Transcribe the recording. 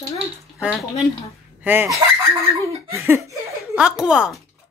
ها. أقوى منها. ها، أقوى.